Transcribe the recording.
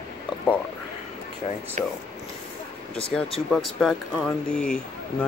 A bar. Okay, so I just got $2 back on the